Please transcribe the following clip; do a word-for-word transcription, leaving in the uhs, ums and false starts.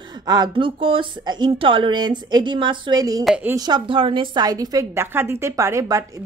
Glucose intolerance, edema, swelling, এইসব ধরনের side effect দেখা দিতে পারে, বাট।